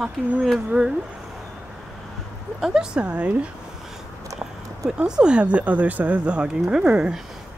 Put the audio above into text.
Hocking River. The other side. We also have the other side of the Hocking River.